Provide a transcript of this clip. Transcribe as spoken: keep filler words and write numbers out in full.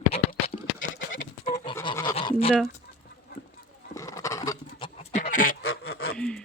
Да.